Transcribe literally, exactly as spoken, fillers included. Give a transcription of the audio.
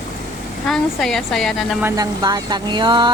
Ang saya-saya na naman ng batang yon.